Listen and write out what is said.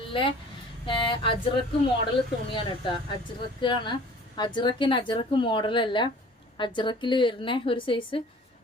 നല്ല അജ്രക്ക് മോഡൽ തുണിയാണ് കേട്ടോ. അജ്രക്കാണ്, അജ്രക്കിന് അജ്രക്ക് മോഡലല്ല, അജ്രക്കിൽ വരുന്ന ഒരു സൈസ്.